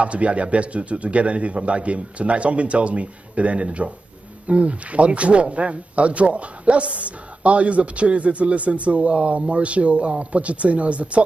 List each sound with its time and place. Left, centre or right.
0.0 s speech: right